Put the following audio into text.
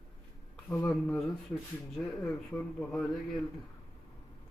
Kalanları sökünce en son bu hale geldi.